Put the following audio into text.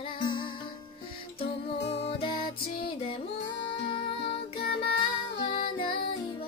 ら友達でも構わないわ。